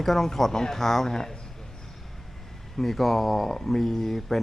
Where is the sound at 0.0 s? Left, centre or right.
Centre.